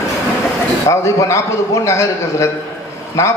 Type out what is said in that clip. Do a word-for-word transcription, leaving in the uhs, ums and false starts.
அதாவது இப்போ நாற்பது பவுன் நகை இருக்கு ஹஸ்ரத். நாற்பது.